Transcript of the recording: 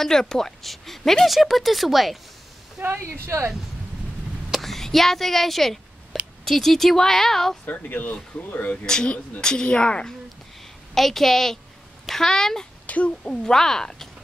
Under a porch. Maybe I should put this away. Yeah, you should. Yeah, I think I should. TTTYL. It's starting to get a little cooler out here now, isn't it? TTR. AKA time to rock.